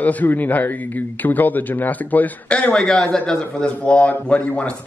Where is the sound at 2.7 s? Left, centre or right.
Centre.